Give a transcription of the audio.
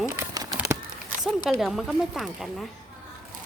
ส้มกับเหลืองมันก็ไม่ต่างกันนะ